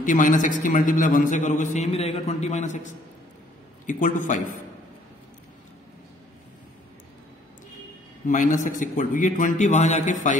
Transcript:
20 minus x की multiply 1 से करोगे सेम ही रहेगा, 20 minus x equal to 5 minus x equal to, ये 20 वहां जाके 5।